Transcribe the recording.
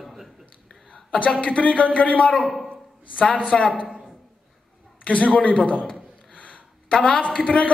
अच्छा, कितनी कंकरी मारो? 7 7, किसी को नहीं पता। तवाफ कितने?